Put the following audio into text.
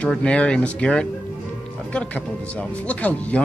Extraordinary, Miss Garrett. I've got a couple of his albums. Look how young.